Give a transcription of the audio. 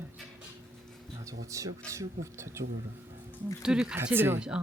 아, 저거 치우고 저쪽으로. 둘이 같이 같이. 들어가셔.